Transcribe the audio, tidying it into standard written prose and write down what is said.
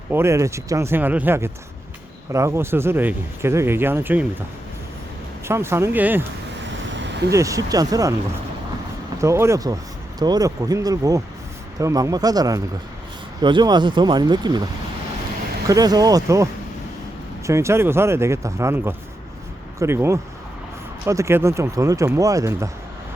오래오래 직장 생활을 해야겠다 라고 스스로에게 계속 얘기하는 중입니다. 참 사는 게 이제 쉽지 않더라는 거. 더 어렵고 힘들고 더 막막하다라는 거 요즘 와서 더 많이 느낍니다. 그래서 더 정신 차리고 살아야 되겠다라는 것. 그리고 어떻게든 좀 돈을 좀 모아야 된다.